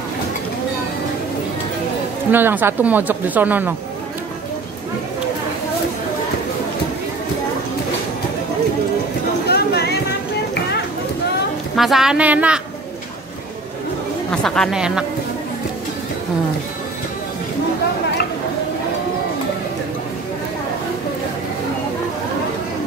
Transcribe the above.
No, yang satu mojok di sono no. Masakannya enak. Masakannya enak.